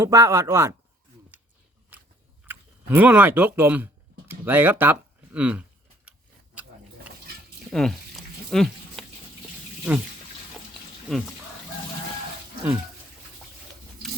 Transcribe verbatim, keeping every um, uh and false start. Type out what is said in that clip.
ปลาออดออด งัวน้อยตกตมใส่ครับตับ อืม อืม อืม อืม อืม อืม